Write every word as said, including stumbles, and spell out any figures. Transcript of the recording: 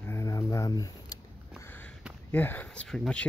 And um, um, yeah, that's pretty much it.